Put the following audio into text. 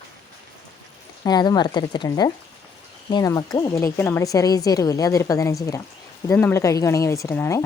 അങ്ങനെ അതും വറുത്തെടുത്തിട്ടുണ്ട്. ഇനി നമുക്ക് ഇതിലേക്ക് നമ്മുടെ ചെറിയ ജീരകമില്ലേ, അതൊരു 15 ഗ്രാം, ഇതും നമ്മൾ കഴുകി ഉണങ്ങി വെച്ചിരുന്നതാണ്.